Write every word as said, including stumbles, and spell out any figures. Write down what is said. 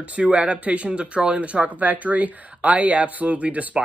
Two adaptations of Charlie and the Chocolate Factory, I absolutely despise.